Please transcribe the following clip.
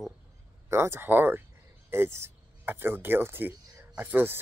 That's hard. I feel guilty. I feel